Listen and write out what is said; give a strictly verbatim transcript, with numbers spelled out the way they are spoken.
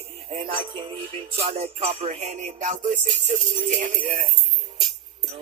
And I can't even try to comprehend it. Now listen to me, damn it. Yeah.